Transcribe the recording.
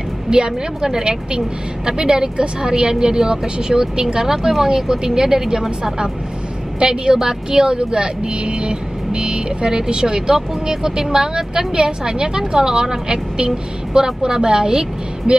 Diambilnya bukan dari acting, tapi dari keseharian dia di lokasi syuting. Karena aku emang ngikutin dia dari zaman startup. Kayak di Il Bakil juga, di variety show itu aku ngikutin banget kan. Biasanya kan kalau orang acting pura-pura baik,